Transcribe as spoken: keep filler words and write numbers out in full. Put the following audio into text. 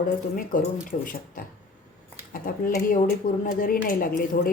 तुम्ही करून ठेवू शकता. आता आपल्याला ही एवढी पूर्ण जरी नाही लागली, थोडी.